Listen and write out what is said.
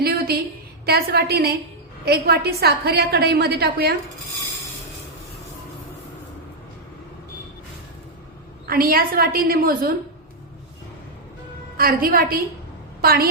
होती त्याच वाटीने एक वाटी साखर या कढईमध्ये टाकूया आणि याच वाटीने मोजून अर्धी वाटी पाणी.